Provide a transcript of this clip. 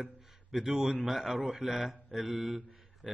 بدون ما أروح لل.